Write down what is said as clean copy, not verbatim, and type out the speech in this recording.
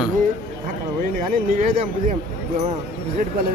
అక్కడ పోయింది కానీ నీవేదేం బుసిరెడ్డిపల్లి.